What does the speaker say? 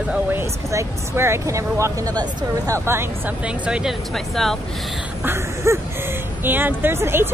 As always, because I swear I can never walk into that store without buying something, so I did it to myself. And there's an